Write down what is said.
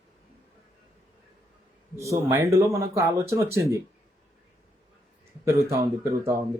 So మైండ్లో మనకు ఆలోచన వచ్చింది, పెరుగుతూ ఉంది, పెరుగుతూ ఉంది.